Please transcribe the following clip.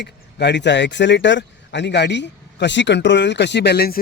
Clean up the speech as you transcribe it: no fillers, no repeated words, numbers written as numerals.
गाडीचा ॲक्सेलेटर आणि गाडी कशी कंट्रोल होईल, कशी बॅलन्स.